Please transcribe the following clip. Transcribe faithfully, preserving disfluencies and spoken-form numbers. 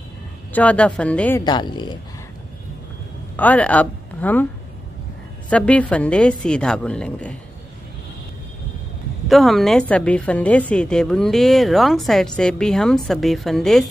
चौदह फंदे डाल लिए और अब हम सभी फंदे सीधा बुन लेंगे। तो हमने सभी फंदे सीधे बुन लिए। रॉन्ग साइड से भी हम सभी फंदे।